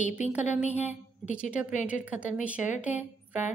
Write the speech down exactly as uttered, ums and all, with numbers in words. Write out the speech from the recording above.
Pink colour में है। Digital printed खद्दर में शर्ट है। फ्रंट।